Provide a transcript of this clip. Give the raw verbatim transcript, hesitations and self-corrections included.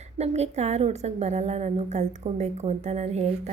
ನಮಗೆ ಕಾರ್ ಓಡ್ಸೋಕ್ಕೆ ಬರಲ್ಲ, ನಾನು ಕಲ್ತ್ಕೊಬೇಕು ಅಂತ ನಾನು ಹೇಳ್ತಾ.